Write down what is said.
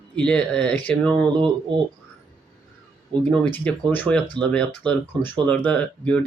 ile Ekrem İmamoğlu o gün o mitingde konuşma yaptılar ve yaptıkları konuşmalarda gördük.